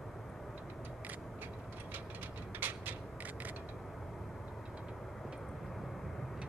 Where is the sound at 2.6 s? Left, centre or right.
Right.